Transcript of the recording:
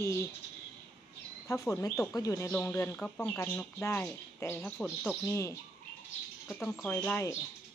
ถ้าฝนไม่ตกก็อยู่ในโรงเรือนก็ป้องกันนกได้ แต่ถ้าฝนตกนี่ ก็ต้องคอยไล่